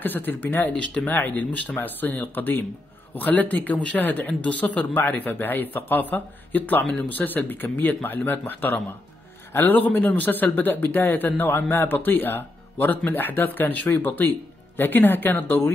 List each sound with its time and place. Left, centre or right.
0.0 s a man's voice: left